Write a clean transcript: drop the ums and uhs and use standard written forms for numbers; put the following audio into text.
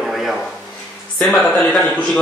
Baino gehiago. Zenbat ataletan ikusiko.